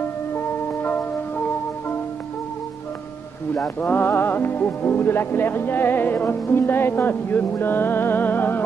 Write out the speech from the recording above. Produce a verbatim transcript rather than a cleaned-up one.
Tout là-bas, au bout de la clairière, il est un vieux moulin.